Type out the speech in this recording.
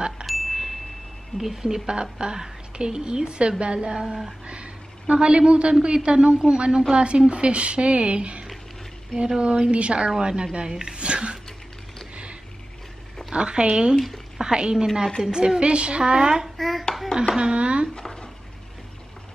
Gift ni Papa kay Isabella. Nakalimutan ko itanong kung anong klaseng fish siya eh. Pero hindi siya arwana, guys. Okay. Pakainin natin si fish, ha? Aha.